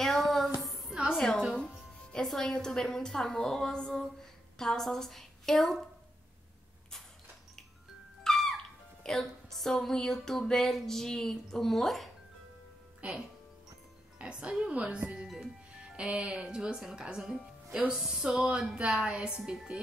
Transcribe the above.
Nossa, então... Eu sou um youtuber muito famoso, tal, tal, tal. Eu sou um youtuber de humor? É. É só de humor os vídeos dele. É, de você, no caso, né? Eu sou da SBT.